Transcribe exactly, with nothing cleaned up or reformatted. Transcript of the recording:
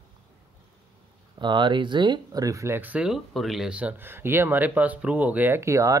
R is a reflexive relation. ये हमारे पास prove हो गया है कि आर।